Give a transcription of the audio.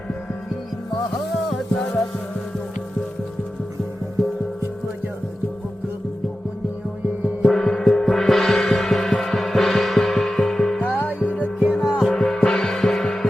이마 따라서도 죽어져도 그 돈이요. 다 이렇게나.